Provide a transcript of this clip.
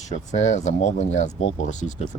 Що це замовлення з боку Російської.